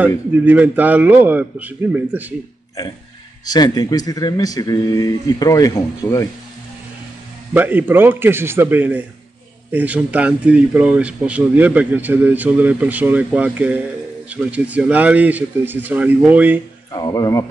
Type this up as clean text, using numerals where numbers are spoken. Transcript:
Di diventarlo, possibilmente sì. Senti, in questi 3 mesi i pro e i contro, dai. Beh, i pro che si sta bene, e sono tanti i pro che si possono dire, perché ci sono delle persone qua che sono eccezionali, siete eccezionali voi. No, vabbè, ma